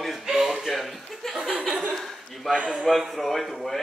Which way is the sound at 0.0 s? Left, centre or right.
Centre.